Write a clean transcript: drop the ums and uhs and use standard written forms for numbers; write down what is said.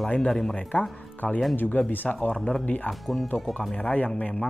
Selain dari mereka, kalian juga bisa order di akun toko kamera yang memang